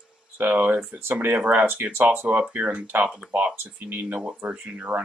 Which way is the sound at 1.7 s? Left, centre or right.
Right.